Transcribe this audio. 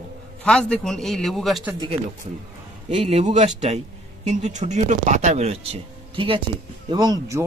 First দেখুন এই লেবু গাছটার দিকে লক্ষ্য করুন। এই লেবু গাছটাই কিন্তু ছোট ছোট পাতা বেরোচ্ছে, ঠিক আছে, এবং।